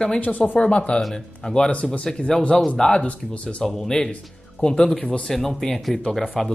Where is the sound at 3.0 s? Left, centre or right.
Left.